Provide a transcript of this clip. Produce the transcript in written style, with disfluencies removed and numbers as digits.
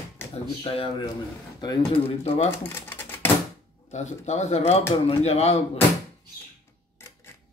Aquí está, ya abrió, mira. Trae un segurito abajo. Estaba cerrado, pero no enllavado, pues.